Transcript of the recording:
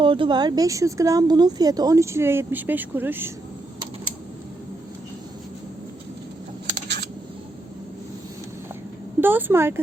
Yoğurdu var. 500 gram, bunun fiyatı 13 lira 75 kuruş. Dost markası.